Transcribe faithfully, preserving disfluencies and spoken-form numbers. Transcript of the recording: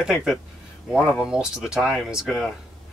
I think that one of them most of the time is gonna